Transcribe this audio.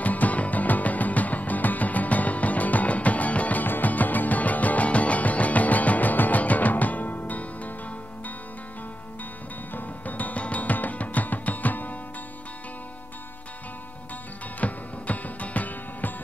(no speech)